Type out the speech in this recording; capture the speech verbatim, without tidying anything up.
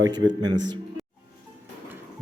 Takip etmeniz.